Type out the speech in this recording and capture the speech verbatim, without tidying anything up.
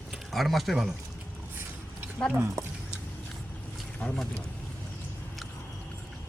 আর মাছটাই ভালো। ভালো। আর মাছ ভালো।